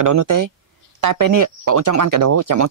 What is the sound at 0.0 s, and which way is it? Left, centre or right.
Speech, right.